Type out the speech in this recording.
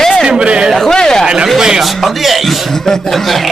Siempre. La juega. La juega. On the edge.